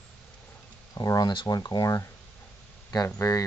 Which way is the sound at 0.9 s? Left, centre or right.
Left.